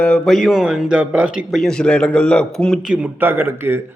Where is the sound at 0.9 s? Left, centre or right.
Right.